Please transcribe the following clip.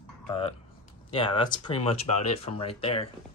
But yeah, that's pretty much about it from right there.